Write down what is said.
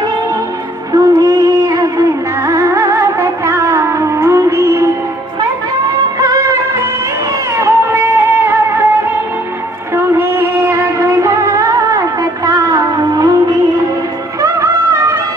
तुम्हें अब ना सताऊंगी, कसम खाती हूँ मैं अपनी, तुम्हें अब ना सताऊंगी।